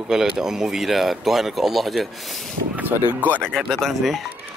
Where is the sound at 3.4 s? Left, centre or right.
Centre.